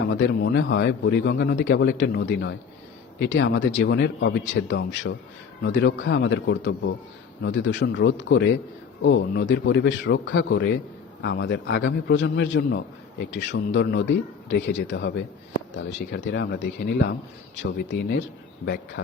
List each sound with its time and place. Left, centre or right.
0.1 s a man's voice: left